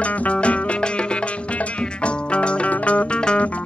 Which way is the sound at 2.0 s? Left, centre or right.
Left.